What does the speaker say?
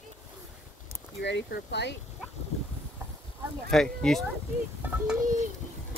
You ready for a flight? Okay, you.